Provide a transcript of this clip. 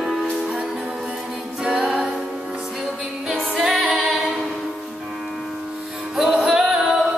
I know when he does, he'll be missing. Oh, oh.